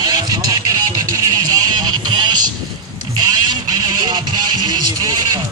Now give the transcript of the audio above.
Raffle ticket opportunities all over the course. Buy them. I know one of the prizes is 400.